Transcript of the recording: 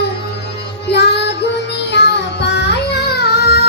लागुनिया पाया.